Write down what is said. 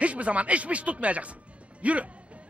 Hiçbir zaman iş miş tutmayacaksın. Yürü.